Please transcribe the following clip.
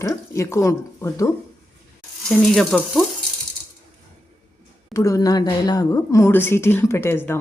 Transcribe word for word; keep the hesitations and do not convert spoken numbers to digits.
ఎక్కువ వద్దు. శనగపప్పు. ఇప్పుడు నా డైలాగు, మూడు సీటీలు పెట్టేద్దాం.